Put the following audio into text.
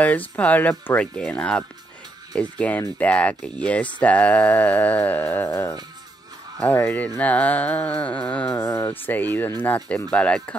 Worst part of breaking up is getting back your stuff. Hard enough, say you have nothing but a